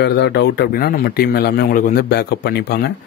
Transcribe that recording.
வேறு ஏதாவது டவுட் அப்படின்னா நம்ம டீம் எல்லாமே உங்களுக்கு வந்து பேக்கப் பண்ணிப்பாங்க.